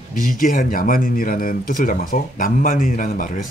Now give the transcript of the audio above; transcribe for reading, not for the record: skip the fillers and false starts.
미개한 야만인이라는 뜻을 담아서 남만인이라는 말을 했어요.